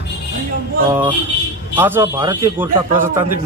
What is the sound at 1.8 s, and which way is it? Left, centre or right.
A man's voice, centre.